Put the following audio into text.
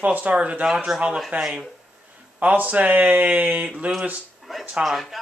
Baseball star of the Dodger Hall of Fame. I'll say Louis Tom.